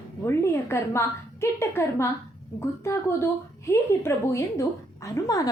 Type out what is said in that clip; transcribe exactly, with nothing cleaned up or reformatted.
ಒಳ್ಳೆಯ ಕರ್ಮ, ಕೆಟ್ಟ ಕರ್ಮ ಗೊತ್ತಾಗೋದು ಹೇಗೆ ಪ್ರಭು ಎಂದು ಅನುಮಾನ.